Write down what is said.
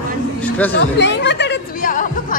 Stress Playing with it, हम लोग।